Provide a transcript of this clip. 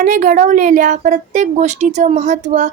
त्याने घडवलेल्या प्रत्येक गोष्टीचं महत्त्व.